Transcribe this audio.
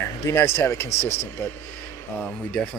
It'd be nice to have it consistent, but we definitely